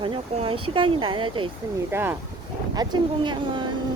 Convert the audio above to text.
저녁 공양 시간이 나눠져 있습니다. 아침 공양은